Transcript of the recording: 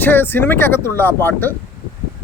പക്ഷേ സിനിമയ്ക്കകത്തുള്ള ആ പാട്ട്.